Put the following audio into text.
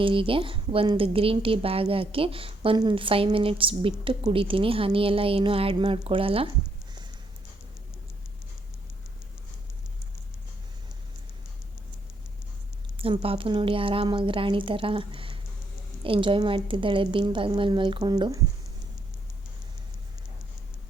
ನೀರಿಗೆ ಒಂದು green tea bag ಹಾಕಿ ಒಂದು 5 ಮಿನಿಟ್ಸ್ ಬಿಟ್ಟು ಕುಡಿತೀನಿ. ಹನಿ ಎಲ್ಲ ಏನೂ ಆ್ಯಡ್ ಮಾಡ್ಕೊಳ್ಳಲ್ಲ. ನಮ್ಮ ಪಾಪು ನೋಡಿ ಆರಾಮಾಗಿ ರಾಣಿ ಥರ ಎಂಜಾಯ್ ಮಾಡ್ತಿದ್ದಾಳೆ ಬೀನ್ ಬ್ಯಾಗ್ ಮೇಲೆ ಮಲ್ಕೊಂಡು.